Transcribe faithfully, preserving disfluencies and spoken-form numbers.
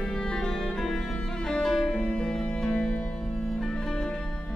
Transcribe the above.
(no speech)